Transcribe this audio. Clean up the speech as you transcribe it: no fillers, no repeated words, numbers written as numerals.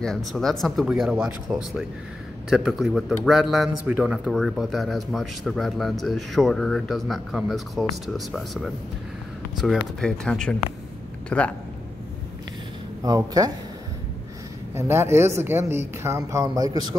Again, so that's something we got to watch closely. Typically with the red lens, we don't have to worry about that as much. The red lens is shorter and does not come as close to the specimen. So we have to pay attention to that. Okay. And that is, again, the compound microscope.